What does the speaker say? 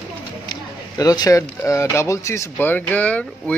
এটা হচ্ছে double cheese burger.